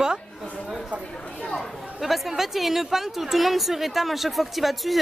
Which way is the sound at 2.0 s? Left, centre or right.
Centre.